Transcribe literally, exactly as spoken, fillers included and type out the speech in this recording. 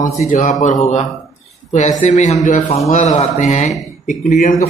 सी जगह पर होगा। तो ऐसे में हम जो है फार्मूला लगाते हैं, इक्विलिब्रियम का।